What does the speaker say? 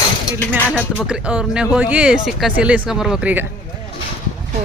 ಇಲ್ಲಿ ಮ್ಯಾಲೆ ಹತ್ಬೇಕ್ರಿ. ಅವ್ರ ಮನ್ಯಾಗ ಹೋಗಿ ಸಿಕ್ಕ ಸೀಲ ಇಸ್ಕೊಂಬರ್ಬೇಕ್ರಿ ಈಗ.